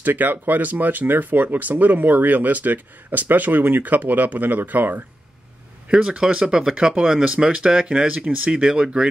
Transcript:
Stick out quite as much, and therefore it looks a little more realistic, especially when you couple it up with another car. Here's a close-up of the cupola and the smokestack, and as you can see, they look great.